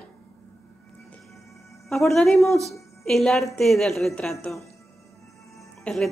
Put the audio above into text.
Abordaremos el arte del retrato. El